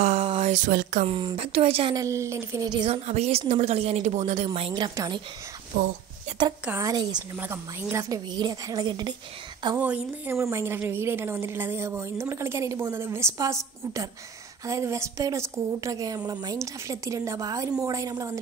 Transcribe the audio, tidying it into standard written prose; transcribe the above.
Guys, welcome back to my channel Infinity Zone. അപ്പോൾ guys, നമ്മൾ കളിക്കാനായിട്ട് പോകുന്നത് മൈൻക്രാഫ്റ്റ് ആണ്. അപ്പോൾ എത്ര കാലമായി ഗൈസ് നമ്മളൊക്കെ മൈൻക്രാഫ്റ്റിന്റെ വീഡിയോ കാര്യങ്ങളൊക്കെ ഇട്ടിട്ട്. അപ്പോൾ ഇന്ന് നമ്മൾ മൈൻക്രാഫ്റ്റിന്റെ വീഡിയോ ആയിട്ടാണ് വന്നിട്ടുള്ളത്. അപ്പോൾ ഇന്ന് നമ്മൾ കളിക്കാനായിട്ട് പോകുന്നത് വെസ്പ സ്കൂട്ടർ, അതായത് വെസ്പയുടെ സ്കൂട്ടറൊക്കെ നമ്മളെ മൈൻക്രാഫ്റ്റിൽ എത്തിയിട്ടുണ്ട്. അപ്പോൾ ആ ഒരു മോഡായി നമ്മൾ.